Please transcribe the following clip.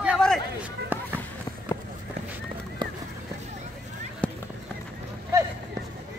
Ya, mari.